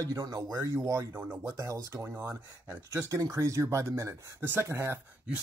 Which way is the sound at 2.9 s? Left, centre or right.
Right.